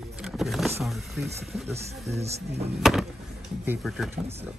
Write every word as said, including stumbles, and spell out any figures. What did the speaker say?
Okay, so replace it. This is the Vapor thirteen. So.